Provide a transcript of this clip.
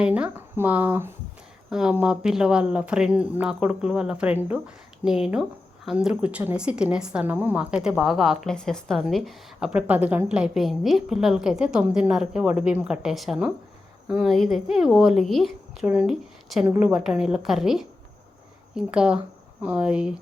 ఆయన మా మా పిల్ల వాళ్ళ ఫ్రెండ్, నా కొడుకుల వాళ్ళ ఫ్రెండు, నేను అందరూ కూర్చొనేసి తినేస్తున్నాము. మాకైతే బాగా ఆకలేసేస్తుంది. అప్పుడే 10 గంటలు అయిపోయింది. పిల్లలకైతే 9:30కే వడిబియ్యం కట్టేశాను. ఇదైతే ఓలిగి చూడండి, శనగలు బఠానీల కర్రీ, ఇంకా.